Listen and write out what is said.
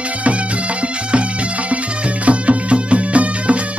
(no speech)